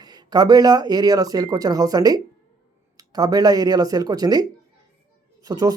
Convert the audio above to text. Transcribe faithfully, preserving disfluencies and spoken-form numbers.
కబేళా ఏరియాలో సేల్కి వచ్చిన హౌస్ అండి. కబేళా ఏరియాలో సేల్కి వచ్చింది. సో చూ.